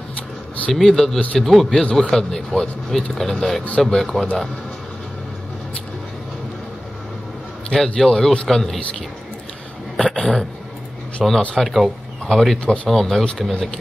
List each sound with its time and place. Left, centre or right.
0.7 s a man's voice: centre
7.7 s speech: centre
9.9 s a sound: centre
11.2 s a man's voice: centre
12.6 s speech: centre
12.9 s speech: centre